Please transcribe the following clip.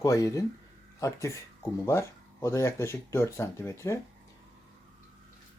Aquair'in aktif kumu var. O da yaklaşık 4 cm.